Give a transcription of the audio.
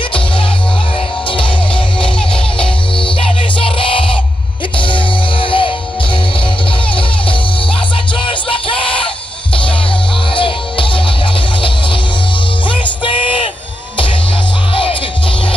Dennis Oro. Pastor Joyce Lake. Christine.